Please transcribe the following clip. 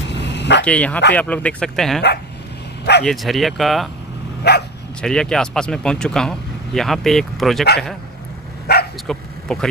देखिए यहाँ पे आप लोग देख सकते हैं, ये झरिया के आसपास में पहुंच चुका हूँ। यहाँ पे एक प्रोजेक्ट है, इसको पोखरिया।